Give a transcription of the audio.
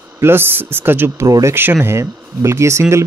Plus इसका जो production है, बल्कि ये सिंगल।